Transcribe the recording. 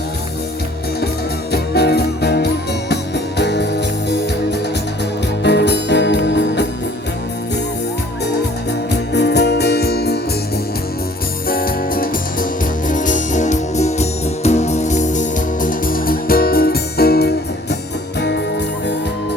(no speech)